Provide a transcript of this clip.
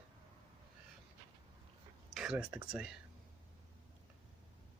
Хрестик цей.